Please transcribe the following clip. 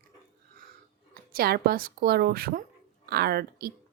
4-5 কোয়া রসুন আর।